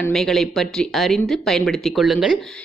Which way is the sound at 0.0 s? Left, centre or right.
Centre.